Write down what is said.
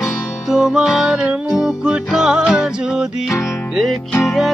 তোমার মুখটা যদি দেখি।